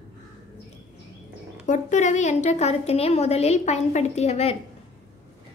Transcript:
ஒட்டுறவு என்ற கருத்தினை முதலில் பயன்படுத்தியவர்?